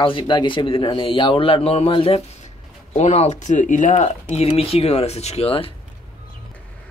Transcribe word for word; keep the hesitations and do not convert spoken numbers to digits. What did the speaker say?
Azıcık daha geçebilir. Hani yavrular normalde on altı ila yirmi iki gün arası çıkıyorlar.